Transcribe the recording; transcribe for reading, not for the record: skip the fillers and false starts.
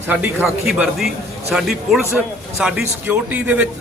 ساڈی خاکی وردی، ساڈی پولیس، ساڈی سیکیورٹی دے وچ۔